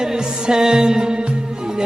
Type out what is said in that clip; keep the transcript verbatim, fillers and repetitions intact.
Sen.